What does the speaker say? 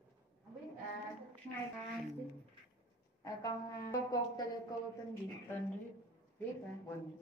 Không biết ngay con cô tên gì? Tên Riết. Riết hả? Quỳnh.